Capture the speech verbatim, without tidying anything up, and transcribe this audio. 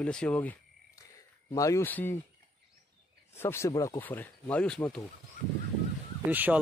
नसीब होगी। मायूसी सबसे बड़ा कुफर है, मायूस मत हो इंशाअल्लाह।